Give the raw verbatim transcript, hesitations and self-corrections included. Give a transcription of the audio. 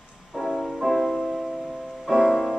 (no speech)